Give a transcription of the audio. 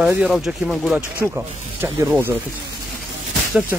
هذه راه جا كيما نقولها تشكشوكه، تفتح لي ال rose، تفتح.